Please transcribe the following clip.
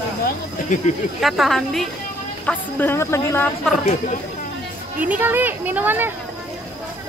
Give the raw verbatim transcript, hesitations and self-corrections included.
Kata Handi, pas banget lagi lapar. Ini kali minumannya.